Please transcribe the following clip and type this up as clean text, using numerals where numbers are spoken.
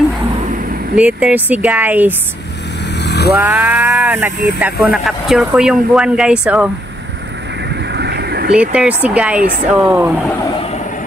Letter C, guys. Wow, nakita ko, na-capture ko yung buwan, guys, oh. Letter C, guys, oh.